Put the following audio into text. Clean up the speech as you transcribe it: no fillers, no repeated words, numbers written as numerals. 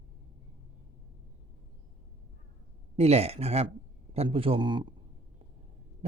นี่แหละนะครับ ท่านผู้ชม